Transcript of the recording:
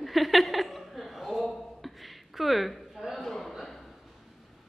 쿨. 자연스러운데?